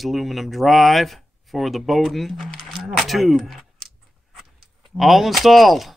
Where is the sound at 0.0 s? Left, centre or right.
Centre.